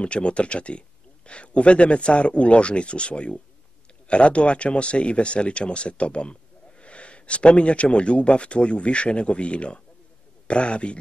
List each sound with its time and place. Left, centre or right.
0.0 s speech: left